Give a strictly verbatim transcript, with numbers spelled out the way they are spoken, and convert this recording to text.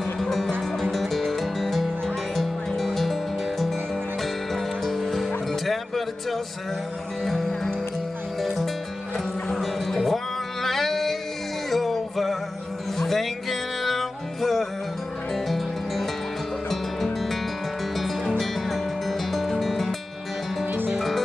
Tampa to Tulsa, one layover, thinking it over.